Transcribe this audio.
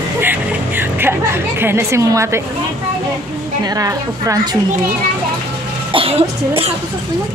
Gak enek sing muat nek ra ukuran jumbo. Ya wis jalan satu-satunya.